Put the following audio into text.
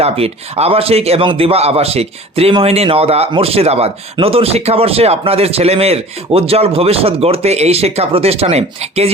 বিদ্যাপীঠ, আবাসিক এবং দিবা আবাসিক, ত্রিমোহিনী, নওদা, মুর্শিদাবাদ। নতুন শিক্ষাবর্ষে আপনাদের ছেলেমেয়ের উজ্জ্বল ভবিষ্যৎ গড়তে এই শিক্ষা প্রতিষ্ঠানে কেজি।